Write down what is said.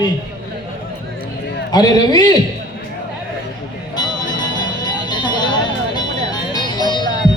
अरे रवी.